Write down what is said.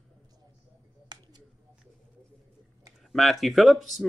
Matthew Phillips,